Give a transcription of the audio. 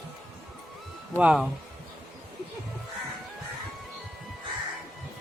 Wow.